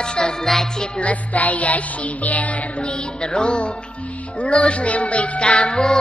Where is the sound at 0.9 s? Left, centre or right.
Left.